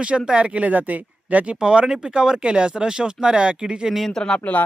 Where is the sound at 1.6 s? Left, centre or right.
Right.